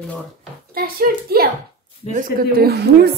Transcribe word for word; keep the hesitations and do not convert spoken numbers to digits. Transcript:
Dar și eu. Vezi că te uzi.